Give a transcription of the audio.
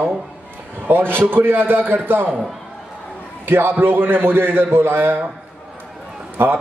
और शुक्रिया अदा करता हूं कि आप लोगों ने मुझे इधर बुलाया। आप।